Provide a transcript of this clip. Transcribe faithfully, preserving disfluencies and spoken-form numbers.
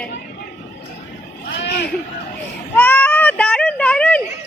ও, দারুণ দারুণ।